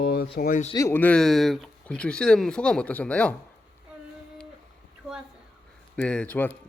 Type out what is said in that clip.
정하인 씨, 오늘 곤충 씨름 소감 어떠셨나요? 좋았어요. 네, 좋았.